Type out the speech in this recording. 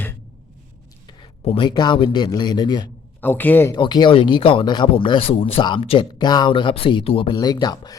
ผมให้ 9 เป็นเด่นเลยนะเนี่ย โอเค โอเค เอาอย่างนี้ก่อนนะครับผมนะ 0379 นะครับ 4 ตัวเป็นเลขดับ